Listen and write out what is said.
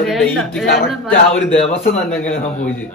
Date correct ആ ഒരു ദിവസം തന്നെ എങ്ങനെ സംഭവിച്ചു?